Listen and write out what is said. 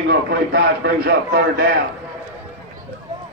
Going to play pass brings up third down.